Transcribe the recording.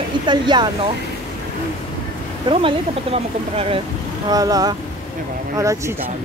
Italiano. Però maglietta potevamo comprare alla Ciccia.